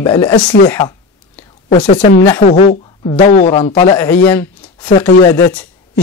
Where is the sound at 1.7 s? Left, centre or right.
Left.